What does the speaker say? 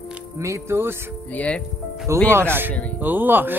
Mýtus je Lož. Vyvrátený. Lož.